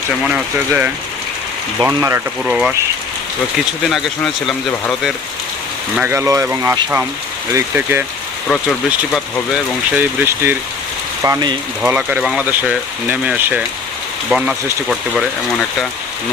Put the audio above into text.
মনে হচ্ছে যে বন্যার একটা পূর্বাভাস। তো কিছুদিন আগে শুনেছিলাম যে ভারতের মেঘালয় এবং আসাম এদিক থেকে প্রচুর বৃষ্টিপাত হবে এবং সেই বৃষ্টির পানি ঢল আকারে বাংলাদেশে নেমে এসে বন্যা সৃষ্টি করতে পারে, এমন একটা।